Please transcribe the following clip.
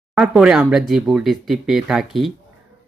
তারপরে আমরা যে ভোল্টেজটি পেয়ে থাকি।